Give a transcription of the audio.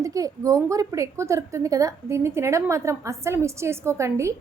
అందుకే గోంగూర ఇప్పుడు ఎక్కువ దొరుకుతుంది కదా, దీన్ని తినడం మాత్రం అస్సలు మిస్ చేసుకోకండి.